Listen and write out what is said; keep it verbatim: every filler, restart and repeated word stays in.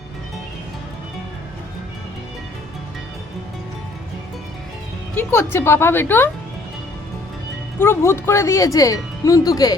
কি করছে পাপা বেটু? পুরো ভূত করে দিয়েছে নুনতুকে।